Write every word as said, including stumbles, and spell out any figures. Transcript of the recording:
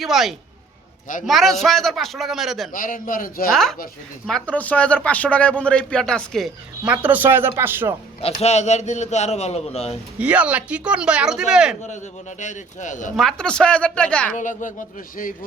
কি ভাই? মারেন ছয় হাজার পাঁচশো টাকা মেরে দেন। মারেন মারেন, ছয় হাজার পাঁচশো দিছি। মাত্র ছয় হাজার পাঁচশো টাকায় বন্ধুরা এই পেয়ারটা আজকে মাত্র ছয় হাজার পাঁচশো। আর ছয় হাজার দিলে তো আরো ভালো মনে হয়। ই আল্লাহ, কি কোন ভাই, আরো দিবেন? করা যাবে না, ডাইরেক্ট ছয় হাজার। মাত্র ছয় হাজার টাকা। ভালো লাগবে একমাত্র সেই।